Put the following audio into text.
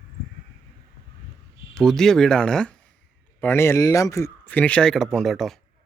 പുതിയ വീടാണ്. പണിയെല്ലാം ഫിനിഷായി കിടപ്പുണ്ട് കേട്ടോ.